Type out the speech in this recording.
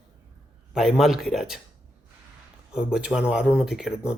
પાયમાલ કર્યા છે. હવે બચવાનો વારો નથી ખેડૂતનો.